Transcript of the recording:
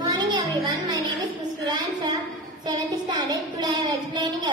Morning everyone, my name is Mr. Shah, 7th standard. Today I am explaining.